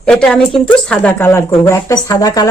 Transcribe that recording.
এটা আমি কিন্তু সাদা কালার করব, একটা সাদা কালার।